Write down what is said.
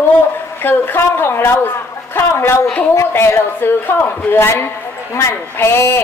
คือของของเราของเราถูกแต่เราซื้อของเพื่อนมันแพง